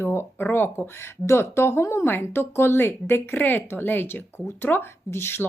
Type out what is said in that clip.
Року, до того моменту, коли Decreto Legge Cutro війшло.